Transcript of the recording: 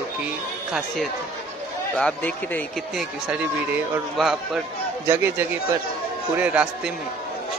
की खासियत है। तो आप देख ही रहे कितनी सारी भीड़ है और वहाँ पर जगह जगह पर पूरे रास्ते में।